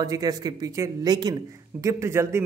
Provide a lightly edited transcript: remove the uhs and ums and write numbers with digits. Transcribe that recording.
Logic है इसके पीछे, लेकिन गिफ्ट जल्दी।